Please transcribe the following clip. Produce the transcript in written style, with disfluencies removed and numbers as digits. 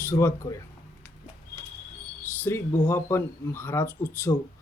सुरुवात करूया. श्री बुवाफन महाराज उत्सव.